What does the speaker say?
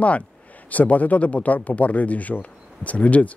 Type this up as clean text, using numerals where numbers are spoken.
Romani și să bate toate popoarele din jur. Înțelegeți?